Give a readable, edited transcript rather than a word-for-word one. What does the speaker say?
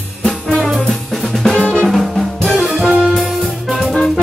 (no speech)